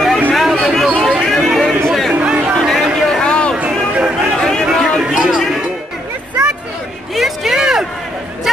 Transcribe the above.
And now they will take your pension and your house and your house. You're sexy. He's cute.